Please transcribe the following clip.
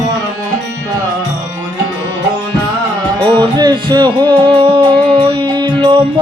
মনটা বুঝলো না। ওরে সে হইল।